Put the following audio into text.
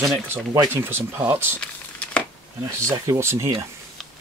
In it because I'm waiting for some parts, and that's exactly what's in here.